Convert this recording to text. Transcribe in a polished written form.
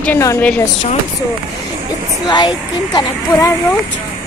And non-veg restaurant. So it's like in Kanakapura Road.